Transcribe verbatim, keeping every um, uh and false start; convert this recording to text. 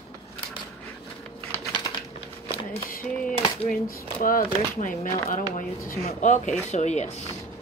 I see a green spot. There's my mail. I don't want you to see my... Okay, so yes.